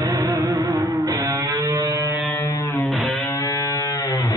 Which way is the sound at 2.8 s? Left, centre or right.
Centre.